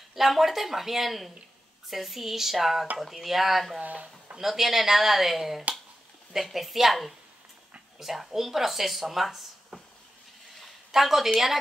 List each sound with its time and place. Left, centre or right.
0.1 s speech: centre
3.8 s speech: right
4.4 s speech: centre
10.9 s a woman's voice: centre